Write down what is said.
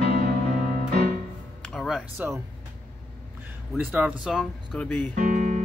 All right, so when you start off the song, it's going to be.